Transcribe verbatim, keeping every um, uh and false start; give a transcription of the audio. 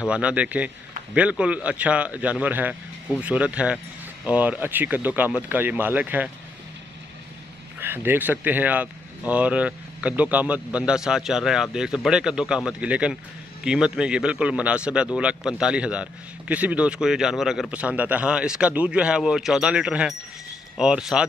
हवाना देखें, बिल्कुल अच्छा जानवर है, खूबसूरत है और अच्छी कद्दो कामत का ये मालिक है, देख सकते हैं आप। और कद्दो कामत बंदा साथ चल रहा है, आप देख सकते बड़े कद्दो कामत की, लेकिन कीमत में ये बिल्कुल मुनासिब है, दो लाख पैंतालीस हज़ार। किसी भी दोस्त को ये जानवर अगर पसंद आता है। हाँ, इसका दूध जो है वो चौदह लीटर है और सात।